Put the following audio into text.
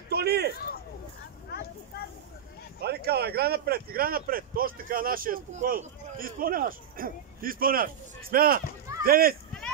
Тони! Хайде, Кала, играй напред, играй напред. Точно така, нашия, спокойно. Ти изпълняваш. Ти изпълняваш. Смяна! Денис!